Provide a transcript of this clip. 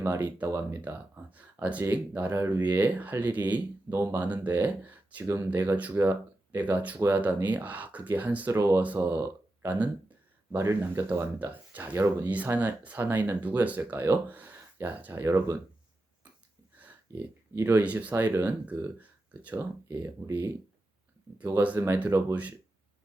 말이 있다고 합니다. 아직 나라를 위해 할 일이 너무 많은데 지금 내가 죽어야 하다니, 그게 한스러워서라는 말을 남겼다고 합니다. 자, 여러분, 이 사나이는 누구였을까요? 자, 여러분, 예, 1월 24일은 그쵸? 예, 우리 교과서에 많이 들어보시.